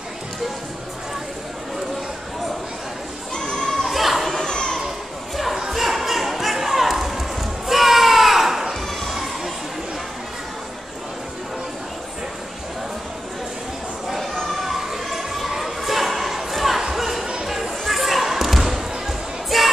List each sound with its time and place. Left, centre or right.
3.3 s children playing: left
3.8 s crowd: centre
4.5 s children playing: left
5.3 s a sound: centre
5.7 s music: centre
14.0 s a sound: centre
14.5 s emergency vehicle: centre
15.5 s a sound: centre
16.8 s music: centre
17.5 s basketball bounce: centre